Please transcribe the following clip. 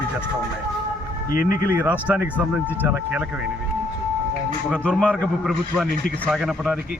చేస్తూ ఉన్నాయి. ఈ ఎన్నికలు ఈ రాష్ట్రానికి సంబంధించి చాలా కీలకమైనవి. ఒక దుర్మార్గపు ప్రభుత్వాన్ని ఇంటికి సాగనపడానికి.